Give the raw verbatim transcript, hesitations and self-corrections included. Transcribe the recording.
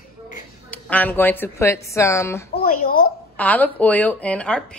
I'm going to put some Oil. olive oil in our